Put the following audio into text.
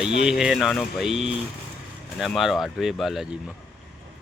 ભાઈ હે નાનો ભાઈ અને અમારો આઢો એ બાલાજીમાં.